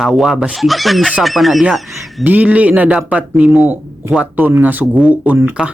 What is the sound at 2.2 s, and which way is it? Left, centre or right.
Speech, right.